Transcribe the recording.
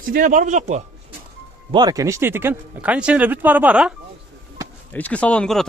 Сиденье барбы, жокпу? Бар экен, иштейт экен. Кондиционер бүт баары бар, а? Ички салонун көрүп.